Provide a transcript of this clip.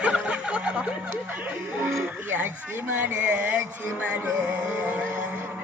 சீமானே சீமானே.